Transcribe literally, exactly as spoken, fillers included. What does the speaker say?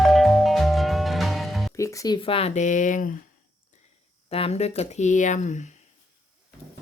พริกชี้ฟ้าแดง ตามด้วยกระเทียม